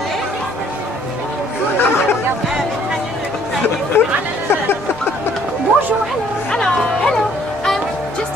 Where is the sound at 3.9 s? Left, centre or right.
Left.